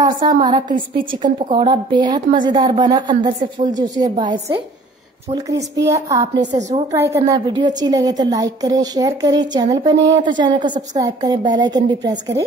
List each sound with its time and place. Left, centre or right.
0.3 s a woman's voice: centre
5.3 s a woman's voice: centre
9.9 s a woman's voice: right
10.2 s a woman's voice: centre